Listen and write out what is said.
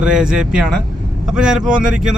AJP ആണ്. അപ്പോൾ ഞാനിപ്പോൾ വന്നിരിക്കുന്നത്.